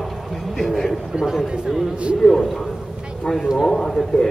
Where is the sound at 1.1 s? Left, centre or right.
Right.